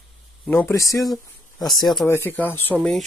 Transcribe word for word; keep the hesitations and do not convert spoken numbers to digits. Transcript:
Não precisa, a seta vai ficar somente.